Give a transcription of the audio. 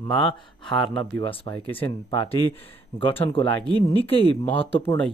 Horn विवश भएकी छिन्। पार्टी गठनको लागि निकै महत्त्वपूर्ण।